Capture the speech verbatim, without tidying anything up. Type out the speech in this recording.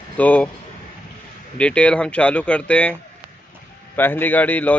तो डिटेल हम चालू करते हैं। पहली गाड़ी लो।